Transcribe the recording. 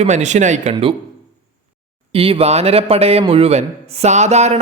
മനുഷ്യനായി കണ്ടു. ഈ വാനരപ്പടയെ മുഴുവൻ സാധാരണ